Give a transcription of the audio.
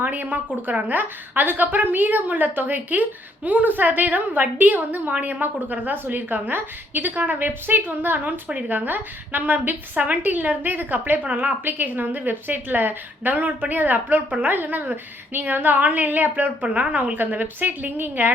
மானியமாக கொடுக்குறாங்க. அதுக்கப்புறம் மீதமுள்ள தொகைக்கு 3% வட்டியை வந்து மானியமாக கொடுக்குறதா சொல்லியிருக்காங்க. இதுக்கான வெப்சைட் வந்து அனௌன்ஸ் பண்ணியிருக்காங்க. நம்ம பிப் 17லேருந்தே இதுக்கு அப்ளை பண்ணலாம். அப்ளிகேஷனை வந்து வெப்சைட்டில் டவுன்லோட் பண்ணி அதை அப்லோட் பண்ணலாம். இல்லைன்னா நீங்கள் வந்து ஆன்லைன்லேயே அப்லோட் பண்ணலாம். நான் உங்களுக்கு அந்த வெப்சைட் லிங்க் இங்கே.